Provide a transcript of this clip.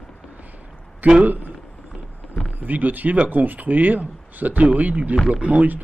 que Vygotsky va construire sa théorie du développement.